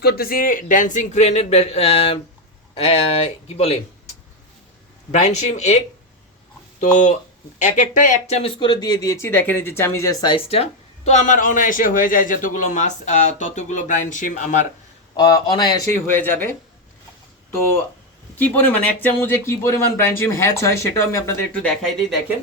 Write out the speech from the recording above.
করতেছি ড্যান্সিং ক্রেনের কি বলে ব্রাইন শিম এগ। তো এক একটা এক চামচ করে দিয়ে দিয়েছি। দেখেন এই যে চামিচের সাইজটা, তো আমার অনায়াসে হয়ে যায়, যতগুলো মাছ ততগুলো ব্রাইন শিম আমার অনায়াসেই হয়ে যাবে। তো কি পরিমাণ এক চামচে কি পরিমাণ ব্রাইন শিম হ্যাচ হয় সেটাও আমি আপনাদের একটু দেখাই দিই। দেখেন।